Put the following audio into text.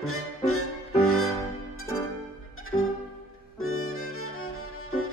(no speech)